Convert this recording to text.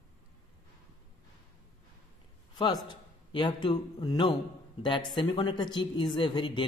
First, you have to know that semiconductor chip is a very